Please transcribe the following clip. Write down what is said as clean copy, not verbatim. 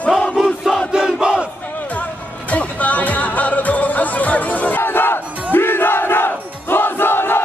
Namus satılmaz. Direne, kazana.